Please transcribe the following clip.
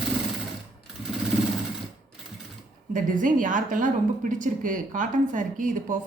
இந்த டிசைன் யாருக்கெல்லாம் ரொம்ப பிடிச்சிருக்கு, காட்டன் சாரிக்கு இது.